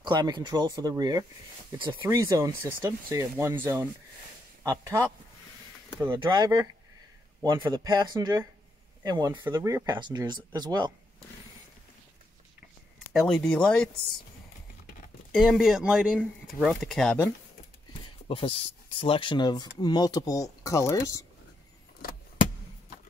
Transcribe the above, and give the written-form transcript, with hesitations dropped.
Climate control for the rear. It's a three-zone system, so you have one zone up top for the driver, one for the passenger, and one for the rear passengers as well. LED lights, ambient lighting throughout the cabin with a selection of multiple colors.